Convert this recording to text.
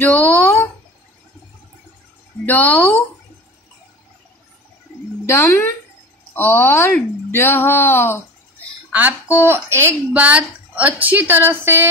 Dough, डौ, डम और डह। आपको एक बात अच्छी तरह से।